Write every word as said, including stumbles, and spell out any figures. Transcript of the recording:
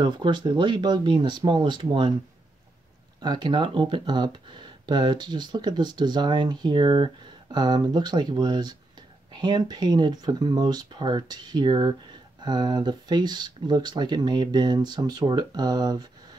So of course the ladybug being the smallest one, uh, cannot open up, but just look at this design here. Um, it looks like it was hand painted for the most part here. Uh, the face looks like it may have been some sort of